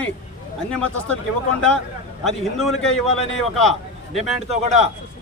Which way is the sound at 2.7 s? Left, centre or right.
Left.